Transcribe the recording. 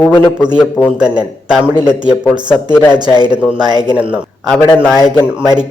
പൂവിന് പുതിയ പൂന്തെന്നൽ തമിഴിലെത്തിയപ്പോൾ സത്യരാജായിരുന്നു നായകനെന്നും അവിടെ നായകൻ.